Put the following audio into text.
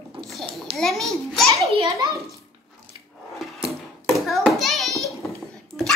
Okay, let me get Can you hear that? Okay.